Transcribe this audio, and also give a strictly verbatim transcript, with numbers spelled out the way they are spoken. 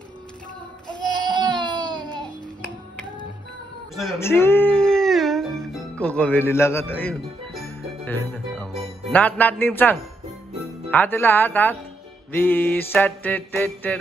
को को बेली लगा त। नाच नाच निम्चाङ, हात ल हात हात।